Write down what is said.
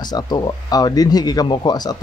Sa ato, dinhi gikan mokuha sa ato.